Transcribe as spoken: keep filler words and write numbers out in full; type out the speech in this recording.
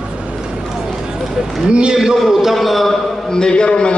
Ние много отдавна не вярваме на